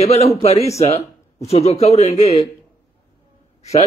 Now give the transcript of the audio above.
Eba la huparisa, utsodjoka urenge. Sha